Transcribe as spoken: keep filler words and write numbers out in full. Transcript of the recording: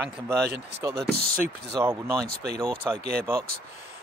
Conversion. It's got the super desirable nine speed auto gearbox.